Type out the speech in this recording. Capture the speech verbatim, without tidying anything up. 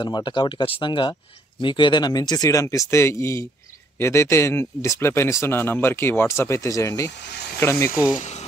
అనమాట. కాబట్టి ఖచ్చితంగా మీకు ఏదైనా మంచి సీడ్ అనిపిస్తే ఈ ఏదైతే డిస్ప్లే పైన ఇస్తున్న నంబర్కి వాట్సాప్ అయితే చేయండి. ఇక్కడ మీకు.